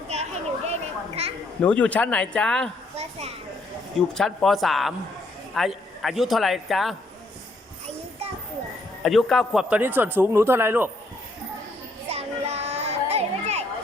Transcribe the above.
ใจให้หนูด้วยนะคะ หนูอยู่ชั้นไหนจ๊ะ ป.3 อยู่ชั้นป.3อายุเท่าไหร่จ๊ะ อายุ9ขวบ อายุ9ขวบตอนนี้ส่วนสูงหนูเท่าไหร่ลูก 200เอ้ยไม่ใช่